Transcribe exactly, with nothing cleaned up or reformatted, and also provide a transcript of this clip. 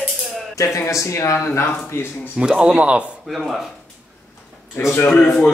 Kettingen, sieraden, navelpiercings. Moet allemaal af. Moet allemaal af. Dat is puur voor.